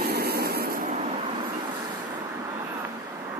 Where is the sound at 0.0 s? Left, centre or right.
Right.